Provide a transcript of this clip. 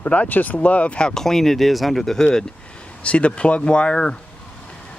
But I just love how clean it is under the hood. See the plug wire?